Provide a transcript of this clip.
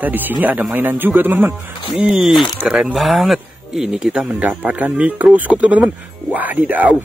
Di sini ada mainan juga teman-teman. Wih, keren banget. Ini kita mendapatkan mikroskop teman-teman. Wadidaw,